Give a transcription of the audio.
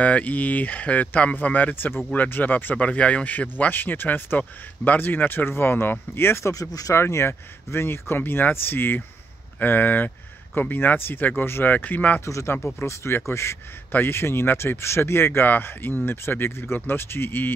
I tam w Ameryce w ogóle drzewa przebarwiają się właśnie często bardziej na czerwono. Jest to przypuszczalnie wynik kombinacji tego, że klimatu, że tam po prostu jakoś ta jesień inaczej przebiega, inny przebieg wilgotności i